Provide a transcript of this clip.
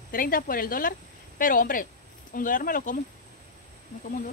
30 por el dólar. Pero hombre, un dólar me lo como. Me como un dólar.